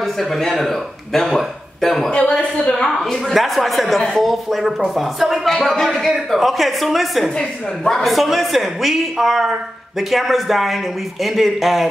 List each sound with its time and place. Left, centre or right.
0.0 s speech: centre
2.1 s a man's voice: left
3.0 s speech: centre
7.3 s a woman's voice: centre
8.0 s speech: centre